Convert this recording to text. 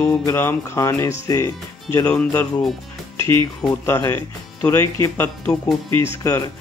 2 ग्राम खाने से जलोदर रोग ठीक होता है। तुरई के पत्तों को पीसकर।